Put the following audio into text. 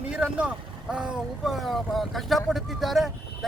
ನೀರನ್ನು ಕಷ್ಟಪಡುತ್ತಿದ್ದಾರೆ.